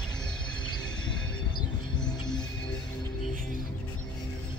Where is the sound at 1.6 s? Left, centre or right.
Centre.